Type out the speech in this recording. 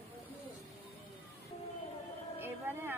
এবারে।